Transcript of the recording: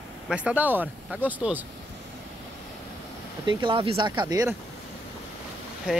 Mas tá da hora, tá gostoso. Eu tenho que ir lá avisar a cadeira.